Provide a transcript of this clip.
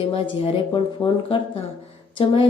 તેમાં જ્યારે પણ ફોન કરતાં જમાઈ.